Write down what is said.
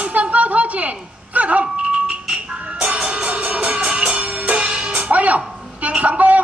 三哥推荐。赞同。坏了，丁三哥。